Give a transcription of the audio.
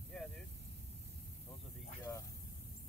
Yeah, dude. Those are the